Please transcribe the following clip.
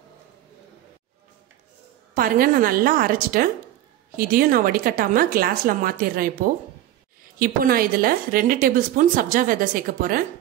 பாருங்கள், நான் நல்லா அரைச்சிட்டேன். இதையும் நான் வடிகட்டாமல் கிளாஸில் மாற்றிடுறேன். இப்போ நான் இதில் 2 டேபிள் ஸ்பூன் சப்ஜா விதை சேர்க்க போகிறேன்.